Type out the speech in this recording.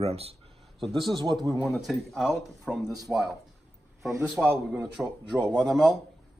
Grams. So this is what we want to take out from this vial. From this vial, we're going to draw 1 ml.